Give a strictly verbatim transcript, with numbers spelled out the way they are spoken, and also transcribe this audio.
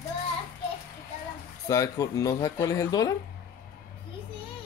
¿Sabe cu- ¿No sabe cuál es el dólar? Sí, sí.